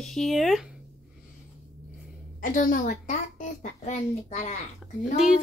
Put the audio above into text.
Here. I don't know what that is, but These